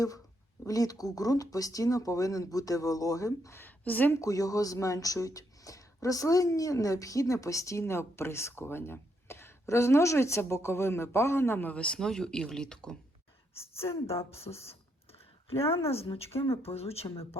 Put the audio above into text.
Влітку ґрунт постійно повинен бути вологим, взимку його зменшують. Рослині необхідне постійне оприскування. Розмножується боковими пагонами весною і влітку. Сциндапсус. Ліана з гнучкими повзучими.